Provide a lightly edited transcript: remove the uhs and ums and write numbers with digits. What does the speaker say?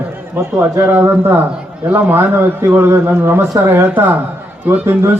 ಮತ್ತು ಅಜ್ಜರಾದಂಥ ಎಲ್ಲ ಮಹಾನ್ ವ್ಯಕ್ತಿಗಳಿಗೆ ನನ್ನ ನಮಸ್ಕಾರ ಹೇಳ್ತಾ ಇವತ್ತಿನ ದಿವಸ.